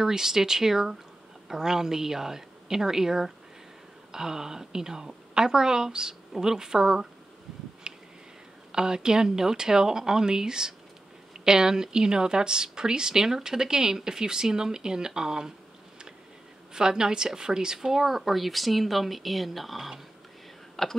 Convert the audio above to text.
Stitch here around the inner ear, you know, eyebrows, a little fur. Again, no tail on these. And, you know, that's pretty standard to the game. If you've seen them in Five Nights at Freddy's 4, or you've seen them in, I believe